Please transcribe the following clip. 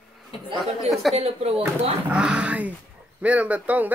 Porque usted lo provocó. Ay, miren, Betón.